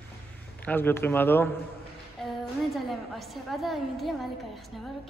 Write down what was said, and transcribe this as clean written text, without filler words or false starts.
რას გვეტყვი მადო? მე ძალიან მიყვარს ცეკვა და იმედია მალე გაიხსნება, რომ.